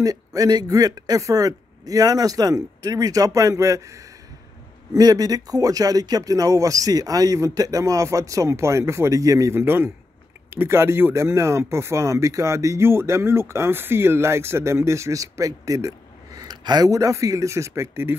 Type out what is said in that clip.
any great effort. You understand? To reach a point where maybe the coach or the captain are oversee and even take them off at some point before the game even done. Because the youth them now perform. Because the youth them look and feel like so them disrespected. I would have feel disrespected if